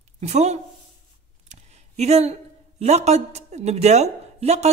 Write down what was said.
مفهوم؟ إذا لقد نبداو. لقد.